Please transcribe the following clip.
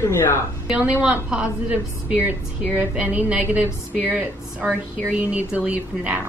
Me out. We only want positive spirits here. If any negative spirits are here, you need to leave now.